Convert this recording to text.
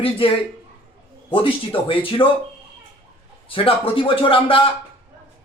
যে প্রতিষ্ঠিত হয়েছিল, সেটা প্রতি বছর আমরা।